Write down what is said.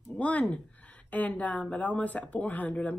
One. And but almost at 400. I'm